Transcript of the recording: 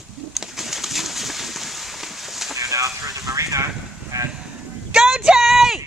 And now through the marina at Go, Tay!